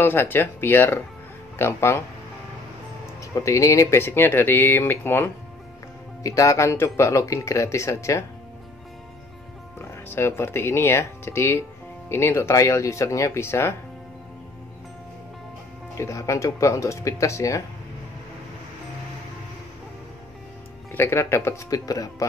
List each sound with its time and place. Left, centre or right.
0.0 s speech: left
3.3 s speech: left
6.2 s speech: left
9.8 s speech: left
16.0 s speech: left
20.9 s speech: left
21.6 s speech: left